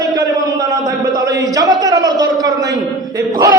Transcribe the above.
বান্দা না থাকবে, তাহলে এই জামাতের আমার দরকার নেই, এই ঘর।